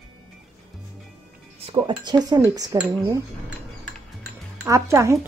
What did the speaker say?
इसको अच्छे से मिक्स करेंगे। आप चाहें।